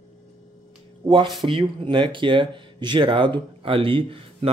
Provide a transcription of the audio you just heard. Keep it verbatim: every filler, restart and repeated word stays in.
O ar frio, né, que é gerado ali na